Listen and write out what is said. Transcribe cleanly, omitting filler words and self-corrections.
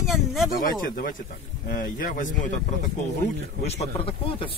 Не було. Давайте так. Я возьму этот протокол в руки. Вы же под протокол это все.